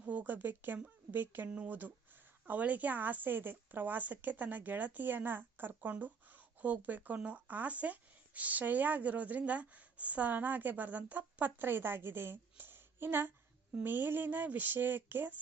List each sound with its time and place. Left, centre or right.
0.0 s speech: right